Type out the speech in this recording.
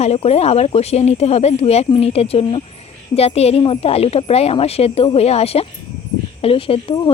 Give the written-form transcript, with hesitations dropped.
ভালো করে আবার কষিয়ে নিতে হবে 2-1 মিনিটের জন্য, যাতে এরই মধ্যে আলুটা প্রায় আমার সেদ্ধ হয়ে আসে। আলু সেদ্ধ।